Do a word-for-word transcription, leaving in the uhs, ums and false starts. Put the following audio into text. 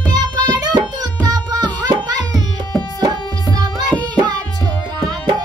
में बाड़ू तू त बहकल, सोनू समरिया छोड़ा।